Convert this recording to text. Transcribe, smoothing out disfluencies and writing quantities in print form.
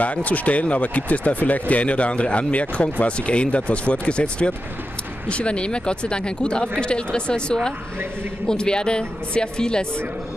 Fragen zu stellen, aber gibt es da vielleicht die eine oder andere Anmerkung, was sich ändert, was fortgesetzt wird? Ich übernehme Gott sei Dank ein gut aufgestelltes Ressort und werde sehr vieles